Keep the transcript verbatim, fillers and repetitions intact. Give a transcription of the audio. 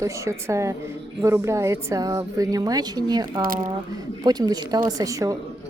Що це виробляється в Німеччині, а потім дочиталася, що.